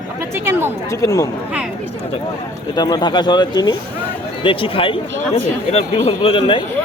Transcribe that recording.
আপনার chicken momo. Chicken momo. হ্যাঁ। আচ্ছা, এটা আমরা ঢাকা শহরে চিনি, দেখি, খাই, ঠিক আছে, এটার কোনো প্রয়োজন নাই।